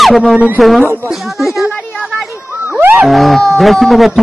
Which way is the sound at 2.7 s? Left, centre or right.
Right.